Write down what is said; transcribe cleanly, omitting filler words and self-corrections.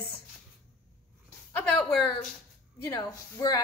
About where, you know, we're at.